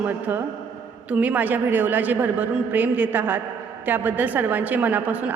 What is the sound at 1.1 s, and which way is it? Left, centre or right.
A woman's voice, centre.